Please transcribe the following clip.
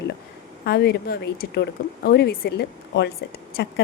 ആവി വരുമ്പോൾ വെയിറ്റ് ഇട്ട് കൊടുക്കും. ഒരു വിസിലിൽ ഓൾ സെറ്റ്. ചക്ക.